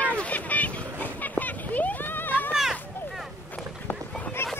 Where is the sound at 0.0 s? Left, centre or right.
Centre.